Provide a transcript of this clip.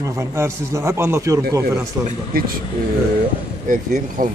Efendim ersizler hep anlatıyorum konferanslarımda. Hiç erkeğin kalmadı.